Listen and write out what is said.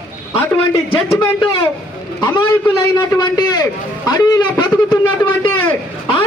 అటువంటి జడ్జిమెంట్ అమాయకులైనటువంటి అడవిలో బతుకుతున్నటువంటి.